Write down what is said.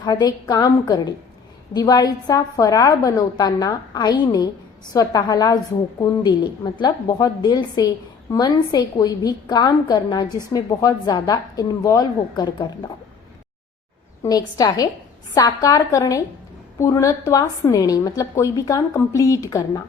एखादे काम करणे. दिवाळीचा फराळ बनवताना आईने स्वतःला झोकून दिले. मतलब बहुत दिल से, मन से कोई भी काम करना, जिसमें बहुत ज़्यादा इन्वॉल्व होकर करना. नेक्स्ट आहे साकार करणे, पूर्णत्वास नेणे, मतलब कोई भी काम कंप्लीट करना.